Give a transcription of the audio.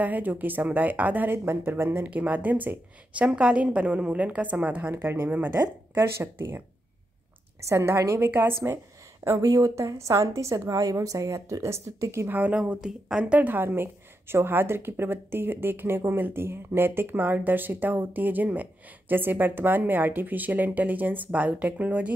है जो कि समुदाय आधारित वन प्रबंधन के माध्यम से समकालीन वनोन्मूलन का समाधान करने में मदद कर सकती है। संधारणीय विकास में भी होता है। शांति, सद्भाव एवं सह अस्तित्व की भावना होती है। अंतर्धार्मिक सौहार्द की प्रवृत्ति देखने को मिलती है। नैतिक मार्गदर्शिता होती है जिनमें जैसे वर्तमान में artificial intelligence, biotechnology.